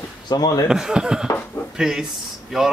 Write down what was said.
Som vanligt. Peace. Jag har